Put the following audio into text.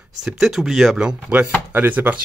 C'est peut-être oubliable, hein. Bref, allez, c'est parti.